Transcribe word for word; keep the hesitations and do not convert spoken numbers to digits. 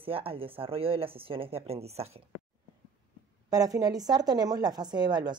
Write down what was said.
Al desarrollo de las sesiones de aprendizaje. Para finalizar, tenemos la fase de evaluación.